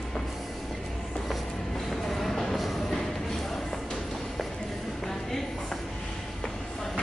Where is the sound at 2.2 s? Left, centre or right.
Centre.